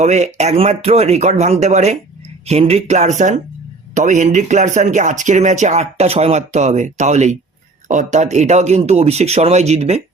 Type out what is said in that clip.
তবে একমাত্র রেকর্ড ভাঙতে পারে হেনরিক ক্লাসেন। তবে হেনরিক ক্লাসেনকে আজকের ম্যাচে 8টা 6 মারতে হবে তাহলেই, অর্থাৎ এটাও কিন্তু অভিষেক শর্মাই জিতবে।